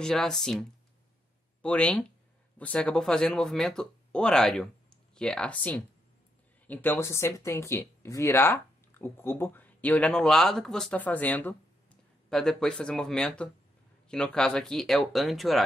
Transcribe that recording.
Girar assim. Porém, você acabou fazendo o movimento horário, que é assim. Então você sempre tem que virar o cubo e olhar no lado que você está fazendo para depois fazer o movimento, que no caso aqui é o anti-horário.